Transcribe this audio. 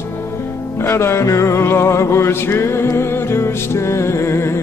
And I knew love was here to stay.